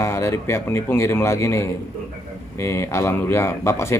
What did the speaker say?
Dari pihak penipu ngirim lagi nih. Nih, alhamdulillah Bapak saya.